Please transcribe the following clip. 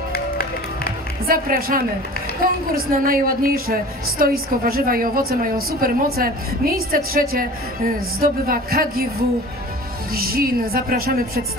Zapraszamy. Konkurs na najładniejsze stoisko warzywa i owoce mają supermoce. Miejsce trzecie zdobywa KGW Gzin. Zapraszamy przedstawicieli.